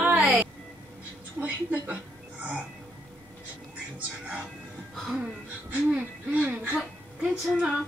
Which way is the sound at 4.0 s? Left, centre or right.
Right.